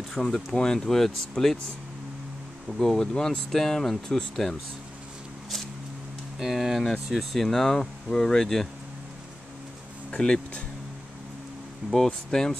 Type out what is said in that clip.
From the point where it splits, we'll go with one stem and two stems. And as you see now, we already clipped both stems.